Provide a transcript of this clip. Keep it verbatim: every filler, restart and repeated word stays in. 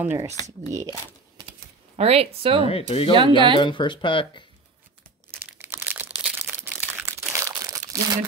Nurse. Yeah. All right, so All right, there you go. Young Young Gun. Gun first pack. Young Gun.